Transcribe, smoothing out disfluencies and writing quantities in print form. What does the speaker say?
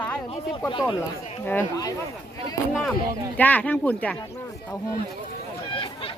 หลายที่10กว่าต้นเหรอ เออ กินน้ำ จ้าทางพุ่นจ้าเขาโฮม